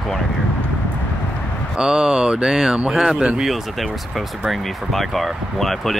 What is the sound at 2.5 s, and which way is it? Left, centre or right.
Speech, centre.